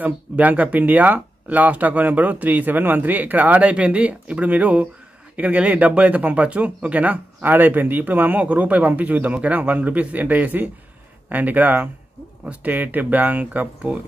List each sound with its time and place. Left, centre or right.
0.0 s speech: right